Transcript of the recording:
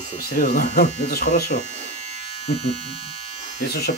Серьезно, это ж хорошо. Если что,